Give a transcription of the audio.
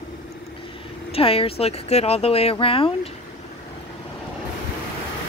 Tires look good all the way around.